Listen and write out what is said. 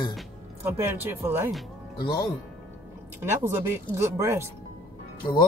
Compared to Chick-fil-A. It was. And that was a big good breast. It was.